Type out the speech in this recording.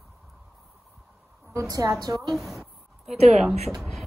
হচ্ছে আঁচল, ভেতরের অংশ।